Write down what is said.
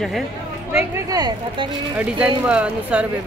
आहे. वेगवेगळे आहेत आता ही. डिझाईन नुसार.